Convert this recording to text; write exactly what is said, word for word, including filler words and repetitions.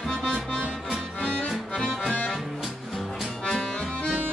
(no speech)